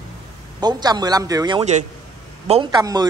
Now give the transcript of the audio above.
415 triệu nha quý vị. 410.